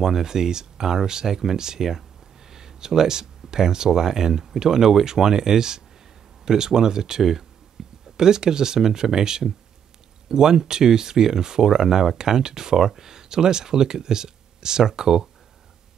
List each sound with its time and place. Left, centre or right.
0.0 s speech: centre
7.8 s a sound: centre
8.2 s speech: right